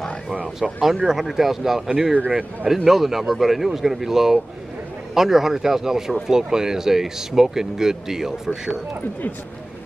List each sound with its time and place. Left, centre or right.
0.7 s speech: centre
2.7 s speech: centre